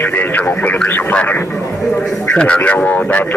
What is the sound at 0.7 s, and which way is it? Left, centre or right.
Speech, left.